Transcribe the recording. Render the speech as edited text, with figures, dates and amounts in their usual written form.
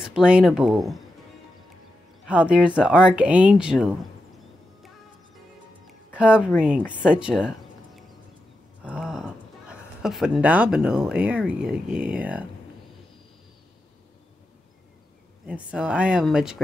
Unexplainable how there's an archangel covering such a phenomenal area, yeah. And so I have much